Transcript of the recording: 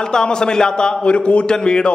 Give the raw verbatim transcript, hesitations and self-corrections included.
ആൾതാമസമില്ലാത്ത ഒരു കൂറ്റൻ വീടോ.